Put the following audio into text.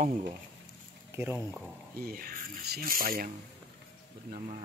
Ronggo. Ki Ronggo. Iya, nah siapa yang bernama